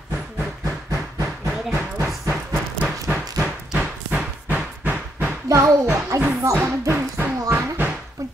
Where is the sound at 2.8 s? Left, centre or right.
Centre.